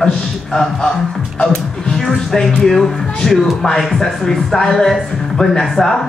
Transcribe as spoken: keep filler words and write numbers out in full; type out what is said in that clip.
A, sh- a, a, a huge thank you to my accessory stylist, Vanessa.